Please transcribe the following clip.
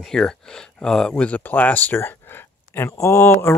Here with the plaster, and all